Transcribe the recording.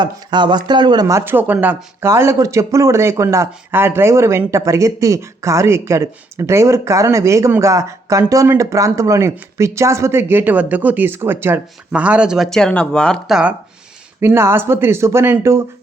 ఆ వస్త్రాలు కూడా మార్చుకోకుండా, కాళ్ళకు చెప్పులు కూడా లేకుండా ఆ డ్రైవర్ వెంట పరిగెత్తి కారు ఎక్కాడు. డ్రైవర్ కారును వేగంగా కంటోన్మెంట్ ప్రాంతంలోని పిచ్చాసుపత్రి గేటు వద్దకు తీసుకువచ్చాడు. మహారాజు వచ్చారన్న వార్త విన్న ఆసుపత్రి సూపరింటెండెంటు,